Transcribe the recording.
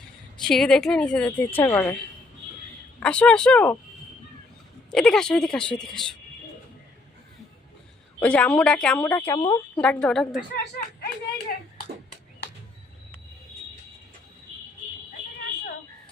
সিঁড়ি দেখলে নিচে যেতে ইচ্ছা করে। আসো আসো, এদিকে আসো, এদিকে আসো, এদিকে আসো। ওই যে আম্মু ডাকে, আম্মু ডাকে, আম্মু ডাক দাও, ডাক দাও।